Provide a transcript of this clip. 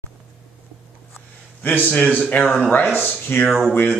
This is Aaron Rice here with